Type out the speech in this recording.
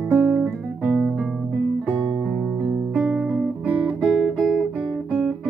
(no speech)